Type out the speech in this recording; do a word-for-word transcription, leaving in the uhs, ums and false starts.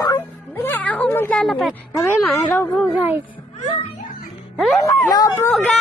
Bigay ako maglalapit. Sabi mo, hello po guys. Sabi mo, hello po guys.